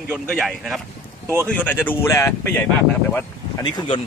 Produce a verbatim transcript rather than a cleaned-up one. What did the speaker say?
ยนต์ก็ใหญ่นะครับ ตัวเครื่องยนต์อาจจะดูแลไม่ใหญ่มากนะครับ แต่ว่าอันนี้เครื่องยนต์